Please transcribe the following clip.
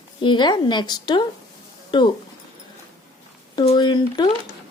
ಈಗ next 2 2 into.